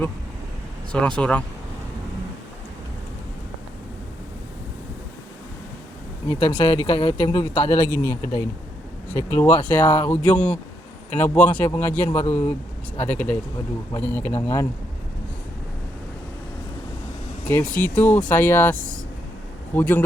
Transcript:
Sorang-sorang. Ni time saya dekat UiTM tu tak ada lagi ni yang kedai ni. Saya keluar, saya hujung kena buang saya pengajian baru ada kedai tu. Aduh, banyaknya kenangan. KFC tu saya hujung.